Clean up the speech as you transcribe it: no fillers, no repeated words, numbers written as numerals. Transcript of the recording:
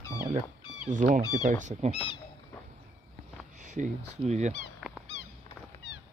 Olha a zona que tá isso aqui. Cheio de sujeira.